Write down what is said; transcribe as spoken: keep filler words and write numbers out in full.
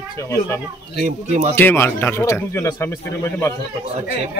আমার স্বামী। কে কে মাছ কে মারধর করছে? ওরা দুজনে স্বামী স্ত্রীর মধ্যে মারধর করছে। আচ্ছা।